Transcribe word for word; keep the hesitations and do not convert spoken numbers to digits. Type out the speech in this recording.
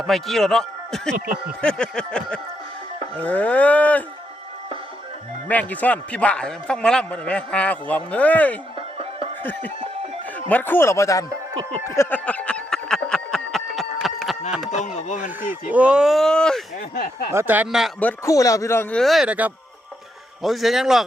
ไม่กี้หรอเนาะ เอ้ย แม่งกี่ซ่อนพี่บ่าฟังมาล่ำมาได้ไหมฮาขวบเอ้ย เหมือนคู่เหรออาจารย์ น้ำตรงกับว่ามันที่สิบ โอ้ย อาจารย์นะเบิดคู่แล้วพี่น้องเอ้ยนะครับ โอ้ยเสียงยังหลอก